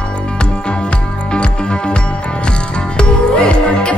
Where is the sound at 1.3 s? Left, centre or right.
Left.